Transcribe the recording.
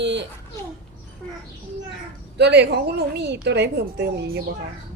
ตัวเลขของคุณลุงมีตัวใดเพิ่มเติมอีกอยู่บ่คะ?